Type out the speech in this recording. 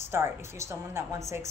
Start if you're someone that wants to